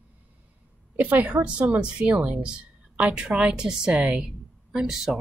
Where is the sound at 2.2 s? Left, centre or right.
Centre.